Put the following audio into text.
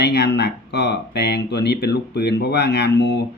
ช้งานหนักก็แปลงตัวนี้เป็นลูกปืน เพราะว่างานโม